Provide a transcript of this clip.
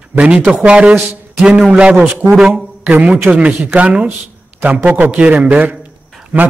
Benito Juárez tiene un lado oscuro que muchos mexicanos tampoco quieren ver.